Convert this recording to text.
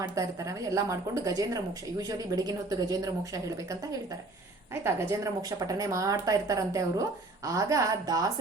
ಮಾಡ್ತಾ ಇರ್ತಾರೆ. ಎಲ್ಲ ಮಾಡ್ಕೊಂಡು ಗಜೇಂದ್ರ ಮೋಕ್ಷ, ಯೂಶಲಿ ಬೆಳಗಿನ ಹೊತ್ತು ಗಜೇಂದ್ರ ಮೋಕ್ಷ ಹೇಳ್ಬೇಕಂತ ಹೇಳ್ತಾರೆ, ಆಯ್ತಾ? ಗಜೇಂದ್ರ ಮೋಕ್ಷ ಪಠಣೆ ಮಾಡ್ತಾ ಇರ್ತಾರಂತೆ ಅವರು. ಆಗ ದಾಸ.